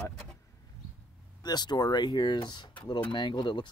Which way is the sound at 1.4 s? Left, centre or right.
Left.